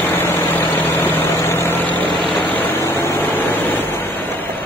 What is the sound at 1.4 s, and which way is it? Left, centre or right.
Vehicle, left.